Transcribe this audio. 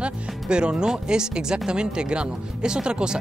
Pero no es exactamente grano, es otra cosa.